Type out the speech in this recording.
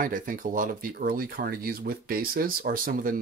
I think a lot of the early Carnegies with bases are some of the